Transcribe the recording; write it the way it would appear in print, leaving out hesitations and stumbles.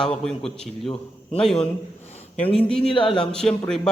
Hawak ko yung kutsilyo. Ngayon, yung hindi nila alam, siyempre,